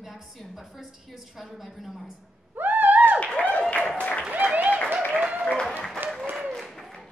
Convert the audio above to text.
Back soon, but first, here's Treasure by Bruno Mars. Woo!